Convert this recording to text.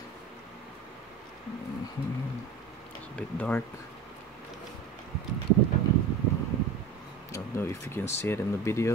It's a bit dark. I don't know if you can see it in the video.